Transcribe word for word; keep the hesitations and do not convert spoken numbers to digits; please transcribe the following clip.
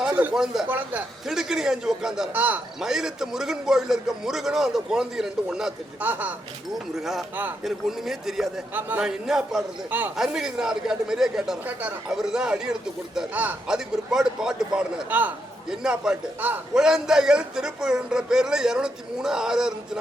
அந்த குழந்தை குழந்தை. திடுக்குன்னு ஏஞ்சி உட்காந்தாரு. ஆ. மயிலத்து முருகன் கோவில்ல இருக்க முருகனும் அந்த குழந்தையும் ரெண்டும் ஒன்னா தெரியுது. ஆஹா. ஐயோ முருகா, ஆ. எனக்கு ஒண்ணுமே தெரியாத, ஆமா. நான் என்ன பாடுறது? ஆ. அருணகிரிநாதர் கேட்ட மாதிரியே கேட்டாராம். கேட்டாராம். அவர் தான் அடி எடுத்து கொடுத்தாரு. ஆ. அதுக்கு பிற்பாடு பாட்டு பாடினார். ஆ. என்ன பாட்டு? ஆ. குழந்தைகள் திருப்புகழ்ன்ற பேர்ல இருநூத்தி மூணு ஆறு இருந்துச்சு.